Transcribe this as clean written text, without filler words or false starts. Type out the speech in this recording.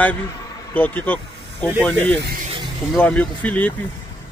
Tô aqui com a companhia, com o meu amigo Felipe.